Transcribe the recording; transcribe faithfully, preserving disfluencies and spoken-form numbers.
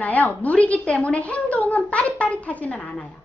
물이기 때문에 행동은 빠릿빠릿하지는 않아요.